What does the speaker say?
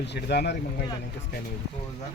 शेट जाणार आहे मग मैदान, कसं काय नियोजन?